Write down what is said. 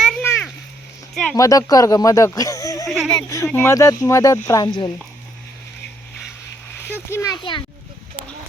मदत कर ग, मदत मदत मदत प्रांजल. सुकी माती.